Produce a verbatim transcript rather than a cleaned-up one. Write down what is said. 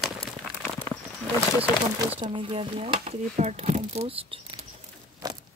বেশ কিছু কম্পোস্ট আমি দিয়া দিয়া, three part compost.